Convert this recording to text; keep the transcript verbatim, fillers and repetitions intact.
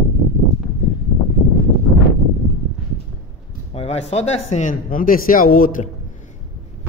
Olha, vai só descendo. Vamos descer a outra.